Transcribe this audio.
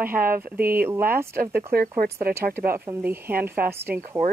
I have the last of the clear quartz that I talked about from the handfasting